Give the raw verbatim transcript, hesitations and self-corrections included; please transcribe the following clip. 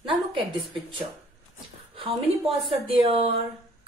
Now look at this picture. How many balls are there?